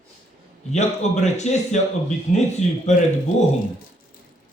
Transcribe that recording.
Як обречешся обітницею перед Богом,